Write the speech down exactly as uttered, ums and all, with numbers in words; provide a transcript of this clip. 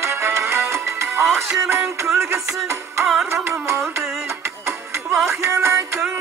Oq shirin kulgisi oromim oldi. Voh yana.